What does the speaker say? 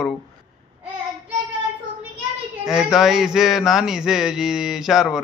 એ તો એ છે નાની છે હજી 4 વર્ષ.